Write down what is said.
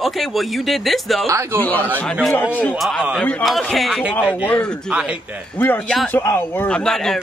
Okay, well, you did this though. I go lie. I know. We are true to our word. I hate that. We are true to our word. I'm not gonna.